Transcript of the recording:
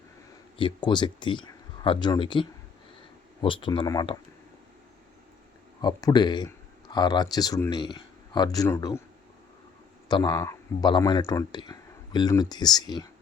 ఎక్కువ శక్తి అర్జునుడికి వస్తుందన్నమాట. అప్పుడే ఆ రాక్షసుడిని అర్జునుడు తన బలమైనటువంటి విల్లుని తీసి.